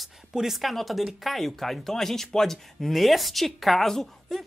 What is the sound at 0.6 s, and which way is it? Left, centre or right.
Speech, centre.